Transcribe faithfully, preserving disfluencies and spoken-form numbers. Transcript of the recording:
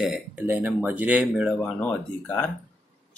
એટલે એને મજરે મેળવવાનો અધિકાર.